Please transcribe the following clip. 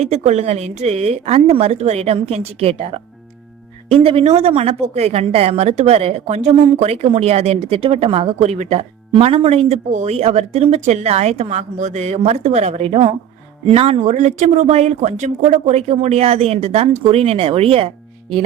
குறைத்துக் கொள்ளுங்கள் என்று அந்த மருத்துவரிடம் கெஞ்சி கேட்டாராம். இந்த வினோத மனப்போக்கை கண்ட மருத்துவர் கொஞ்சமும் குறைக்க முடியாது என்று திட்டவட்டமாக கூறிவிட்டார். மனமுடைந்து போய் அவர் திரும்பச் செல்ல ஆயத்தமாகும் போது மருத்துவர் அவரிடம், நான் 1,00,000 ரூபாயில் கொஞ்சம் கூட குறைக்க முடியாது என்றுதான் கூறினேன் ஒழிய.